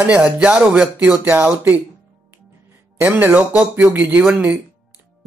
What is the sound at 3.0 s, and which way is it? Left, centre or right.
Speech, right.